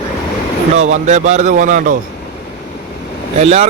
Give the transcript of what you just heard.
ഉണ്ടോ വന്ദേ ഭാരത് പോകുന്നുണ്ടോ? എല്ലാവർക്കും.